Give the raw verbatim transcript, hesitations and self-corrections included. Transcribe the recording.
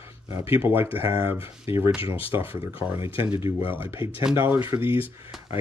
Uh, people like to have the original stuff for their car, and they tend to do well. I paid ten dollars for these. I